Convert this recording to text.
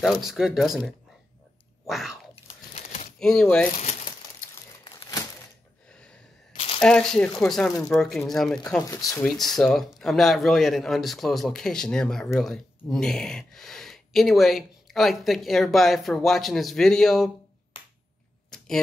That looks good, doesn't it? Wow. Anyway, actually, of course, I'm in Brookings. I'm at Comfort Suites, so I'm not really at an undisclosed location, am I really? Nah. Anyway, I'd like to thank everybody for watching this video.